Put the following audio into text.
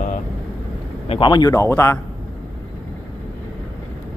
Này khoảng bao nhiêu độ ta?